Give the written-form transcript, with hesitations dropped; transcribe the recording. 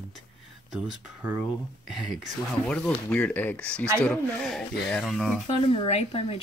Those pearl eggs. Wow, what are those weird eggs? You still I don't know. Yeah, I don't know. We found them right by my